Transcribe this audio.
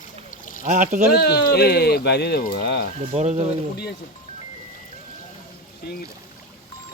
আর আটটা জল। এ বাইরে যাবো। হ্যাঁ। বড় জল।